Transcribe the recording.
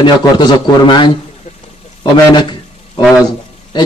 Akart az a kormány, amelynek az